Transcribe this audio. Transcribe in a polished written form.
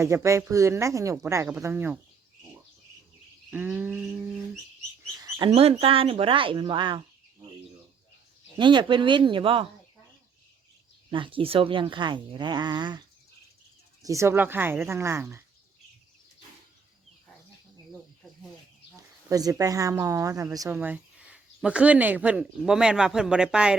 จะไปพื้นได้ขยกบ่ได้ก็บ่ต้องยก อันมื่นตานี่บ่ได้มันบ่เอา ยังอยากเป็นวินอยู่บ่ นะขี้ซบยังไข่อยู่ได้อา ขี้ซบเราไข่ได้ทางล่างนะ เพิ่นสิไปหาหมอท่านผู้ชมไว้ เมื่อคืนนี่เพิ่นบ่แม่นว่าเพิ่นบ่ได้ไป